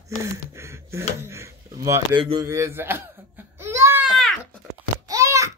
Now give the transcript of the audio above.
Mark the good face.